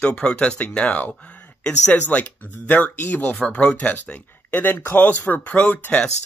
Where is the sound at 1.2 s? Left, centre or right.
Left.